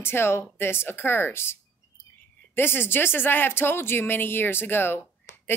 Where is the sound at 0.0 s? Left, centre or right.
Left.